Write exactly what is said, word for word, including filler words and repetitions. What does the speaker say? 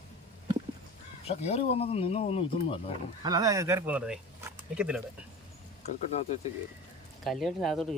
പക്ഷെ കയറി വന്നത് നിന്നതൊന്നും ഇതൊന്നും അല്ലായിരുന്നു. അല്ല, അതാ കയറി പോകുന്നുണ്ടേ, നിൽക്കത്തില്ല അവിടെ. കൽക്കെട്ടിനകത്ത് വെച്ച് കയറി. കല്ലുകെട്ടിനകത്തോട്ട്.